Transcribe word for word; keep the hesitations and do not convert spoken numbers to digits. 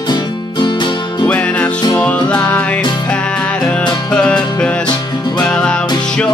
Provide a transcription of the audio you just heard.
When I swore life had a purpose, well, I was sure.